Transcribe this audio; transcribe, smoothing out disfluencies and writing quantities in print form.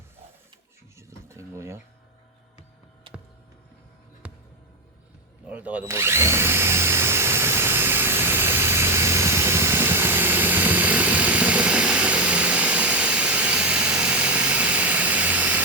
제대로 된 거냐? 알다가도 모르겠다.